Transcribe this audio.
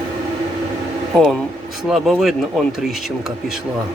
Он, слабо видно, он тріщинка пішла.